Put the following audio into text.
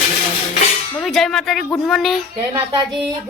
Mummy, જય માતાજી, good morning. જય માતાજી.